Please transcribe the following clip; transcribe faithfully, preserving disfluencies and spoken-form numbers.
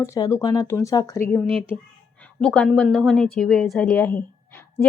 समोरच्या दुकानातून साखर घेऊन येते. दुकान बंद होण्याची वेळ झाली आहे.